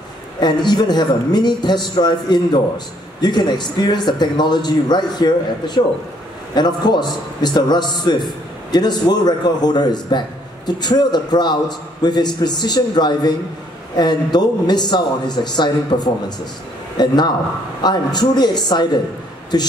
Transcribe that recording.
and even have a mini test drive indoors. You can experience the technology right here at the show. And of course, Mr. Russ Swift, Guinness World Record holder, is back to thrill the crowds with his precision driving, and don't miss out on his exciting performances. And now, I am truly excited to